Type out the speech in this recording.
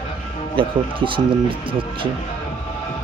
দেখো কি সুন্দর নৃত্য হচ্ছে।